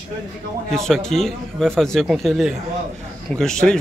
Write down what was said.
Isso aqui vai fazer com que os três